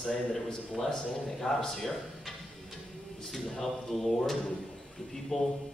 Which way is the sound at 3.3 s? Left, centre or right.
Centre.